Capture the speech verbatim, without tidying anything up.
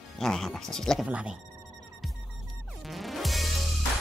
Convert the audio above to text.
All right, Hopper. So she's looking for my van.